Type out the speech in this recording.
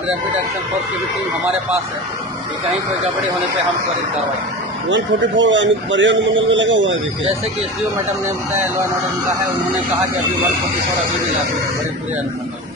Rapid action force की भी team हमारे पास है कि कहीं कोई गड़बड़ी होने पे हम त्वरित कार्रवाई करें। 144 बरिया अनुमंडल में लगा हुआ है। देखिए, जैसे कि SDO madam ने बताया, law and order उनका है, उन्होंने कहा कि अभी 144 अभी भी लागू है बड़े पूरे अनुमंडल।